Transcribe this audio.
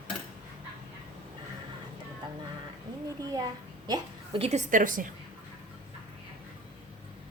Nah, teman-teman, ini dia ya, begitu seterusnya.